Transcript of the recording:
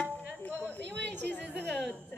我因为其实这个。